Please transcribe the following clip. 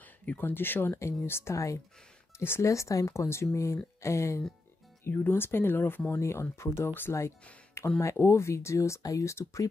You condition and you style. It's less time consuming and you don't spend a lot of money on products. Like on my old videos, I used to